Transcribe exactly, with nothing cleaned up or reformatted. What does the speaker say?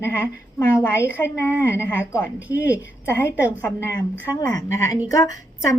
นะคะมาไว้ข้างหน้านะคะ ก่อนที่จะให้เติมคำนามข้างหลังนะคะ อันนี้ก็จำ